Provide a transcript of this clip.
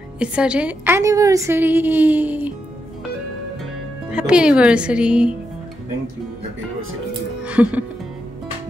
It's our anniversary. Happy anniversary. Thank you. Happy anniversary to you.